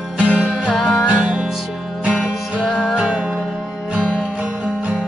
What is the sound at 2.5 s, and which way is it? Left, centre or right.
Music, centre.